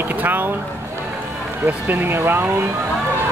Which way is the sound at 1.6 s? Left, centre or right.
Right.